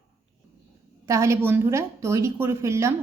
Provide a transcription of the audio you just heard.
তাহলে বন্ধুরা, তৈরি করে ফেললাম।